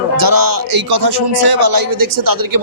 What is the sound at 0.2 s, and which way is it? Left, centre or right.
Speech, right.